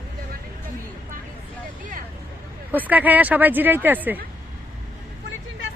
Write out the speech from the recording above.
ফুচকা খাইয়া সবাই জিরাইতে আছে।